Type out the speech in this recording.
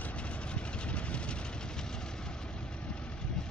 (no speech)